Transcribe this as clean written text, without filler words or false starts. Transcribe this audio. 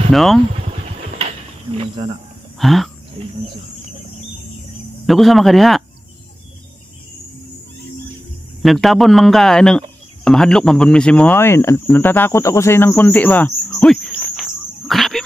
Nong? Ang bansa na. Ha? Sa ibang bansa. Nagusama ka diha? Nagtabon man ka nang mahadlok man pud mi si mo hoy. Natatakot ako sa ng kunti ba. Huy! Grabe.